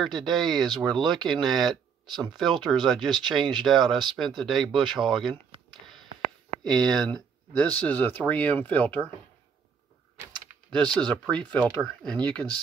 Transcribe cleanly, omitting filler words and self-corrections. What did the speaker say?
Today is we're looking at some filters I just changed out. I spent the day bush hogging, and this is a 3M filter. This is a prefilter, and you can